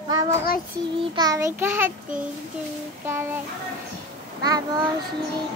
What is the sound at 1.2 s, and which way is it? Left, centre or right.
Child singing, centre.